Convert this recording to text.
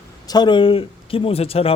차를 기본 세차를.